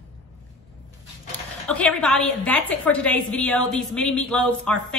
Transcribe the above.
Okay, everybody, that's it for today's video. These mini meatloaves are